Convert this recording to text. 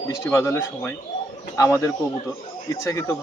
বৃষ্টি বাদলের সময় আমাদের কবুতর ইচ্ছাকৃত।